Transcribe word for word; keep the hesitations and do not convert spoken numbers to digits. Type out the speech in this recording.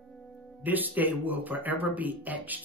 This day will forever be etched.